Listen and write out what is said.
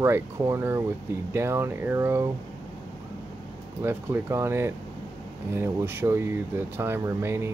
Right corner with the down arrow, left click on it, and it will show you the time remaining.